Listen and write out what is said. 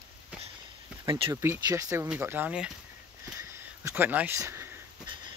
Went to a beach yesterday when we got down here. It was quite nice.